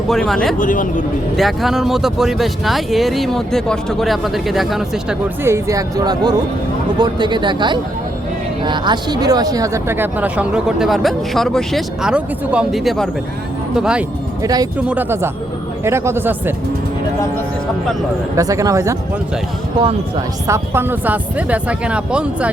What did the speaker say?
পরিমাণে পরিমাণ গরু। দেখানোর মতো পরিবেশ নাই, এরই মধ্যে কষ্ট করে আপনাদেরকে দেখানোর চেষ্টা করছি। এই যে এক জোড়া গরু উপর থেকে দেখায়, 80-82 হাজার টাকা আপনারা সংগ্রহ করতে পারবেন। সর্বশেষ আরও কিছু কম দিতে পারবেন। তো ভাই, এটা একটু মোটা তাজা, এটা কত চাচ্ছেন? এটা দাম যাচ্ছে 56,000। বেচা কেনা ভাইজান? 50। 50, 56 চাচ্ছে, বেচা কেনা 50।